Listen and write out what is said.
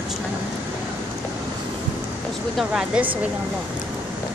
China. Is we gonna ride this or we gonna walk?